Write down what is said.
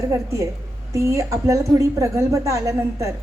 करते ती आपल्याला थोडी प्रगल्भता आल्यानंतर.